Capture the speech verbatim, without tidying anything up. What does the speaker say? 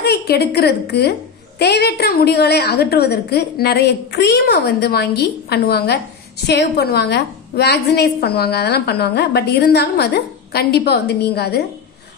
கெடுக்கிறதுக்கு, தேவையற்ற முடிகளை அகற்றுவதற்கு நிறைய க்ரீமை வந்து வாங்கி பண்ணுவாங்க, ஷேவ் பண்ணுவாங்க, வேக்சினைஸ் பண்ணுவாங்க, அதெல்லாம் பண்ணுவாங்க. பட் இருந்தாலும் அது கண்டிப்பாக வந்து நீங்காது.